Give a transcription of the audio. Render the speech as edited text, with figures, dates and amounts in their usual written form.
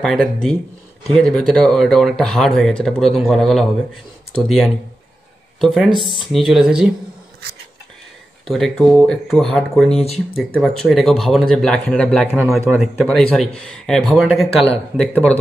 পানিটা দিই, ঠিক আছে, যেহেতু এটা অনেকটা হার্ড হয়ে গেছে, এটা পুরো একদম গলা গলা হবে, তো দিয়ে আনি। তো ফ্রেন্ডস নিয়ে চলে এসেছি। তো এটা একটু একটু হার্ড করে নিয়েছি, দেখতে পাচ্ছ। এটাকেও ভাবো না যে ব্ল্যাক হেনা, এটা ব্ল্যাক হেনা নয়, তোমরা দেখতে পারো, এই সরি ভাবো না এটাকে কালার দেখতে পারো।